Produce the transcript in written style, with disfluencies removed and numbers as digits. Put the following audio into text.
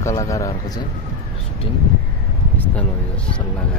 कलाकारहरूको चाहिँ सुटिङ स्थल हो यो सल्लाघारी।